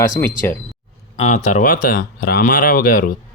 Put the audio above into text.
అవకాశం ఇచ్చారు. ఆ తర్వాత రామారావు గారు.